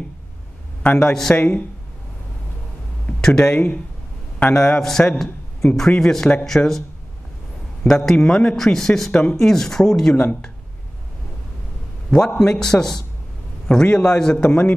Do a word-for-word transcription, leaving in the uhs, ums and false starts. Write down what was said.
And I say today, and I have said in previous lectures, that the monetary system is fraudulent. What makes us realize that the monetary